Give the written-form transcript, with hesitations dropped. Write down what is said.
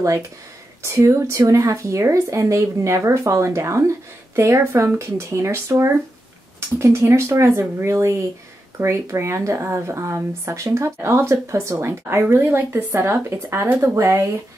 Like 2.5 years, and they've never fallen down. They are from Container Store. Container Store has a really great brand of suction cups. I'll have to post a link. I really like this setup. It's out of the way.